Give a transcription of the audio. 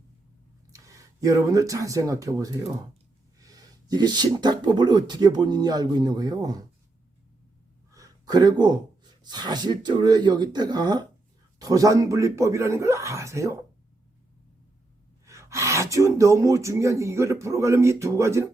여러분들 잘 생각해 보세요. 이게 신탁법을 어떻게 본인이 알고 있는 거예요? 그리고 사실적으로 여기다가 도산분리법이라는 걸 아세요? 아주 너무 중요한 이거를 풀어가려면 이 두 가지는.